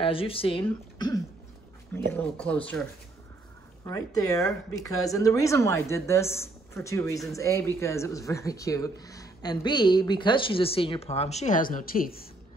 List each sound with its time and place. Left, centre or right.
0.0 s speech: left; by 2.8 s centre
3.8 s speech: centre; by 12.3 s left